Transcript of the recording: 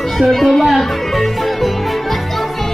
Circle left.